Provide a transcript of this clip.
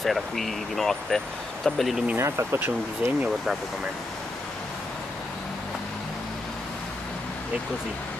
Sera qui di notte, tutta bella illuminata, qua c'è un disegno, guardate com'è. È così.